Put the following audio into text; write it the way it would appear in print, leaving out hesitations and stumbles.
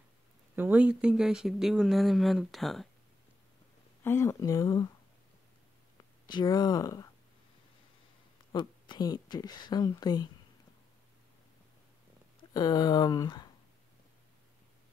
And what do you think I should do in that amount of time? I don't know. Draw. Or paint or something.